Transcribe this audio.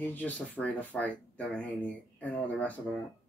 He's just afraid to fight Devin Haney and all the rest of them.